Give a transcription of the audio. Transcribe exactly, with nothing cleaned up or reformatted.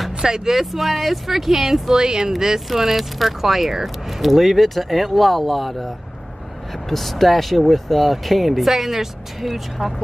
So this one is for Kinsley and this one is for Claire. Leave it to Aunt Lala to pistachio with uh, candy. So, and there's two chocolate.